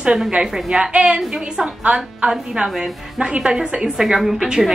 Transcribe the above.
Ng guy friend niya. And yung isang auntie namin, nakita niya sa Instagram yung picture na.